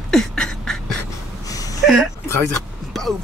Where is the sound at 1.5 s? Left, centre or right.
Left.